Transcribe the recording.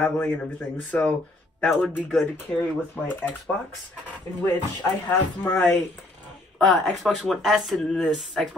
Traveling and everything, so that would be good to carry with my Xbox, in which I have my Xbox One S in this Xbox.